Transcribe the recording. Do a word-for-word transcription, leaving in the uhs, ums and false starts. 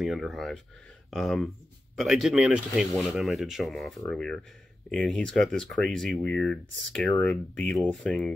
The Underhive. Um, but I did manage to paint one of them. I did show him off earlier. And he's got this crazy, weird scarab beetle thing.